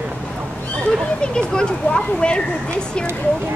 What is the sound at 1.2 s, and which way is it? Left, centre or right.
Speech, centre.